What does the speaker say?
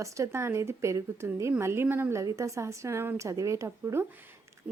స్పష్టత అనేది పెరుగుతుంది. మళ్ళీ మనం లలిత సహస్రనామం చదివేటప్పుడు.